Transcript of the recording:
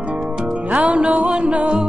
Now no one knows.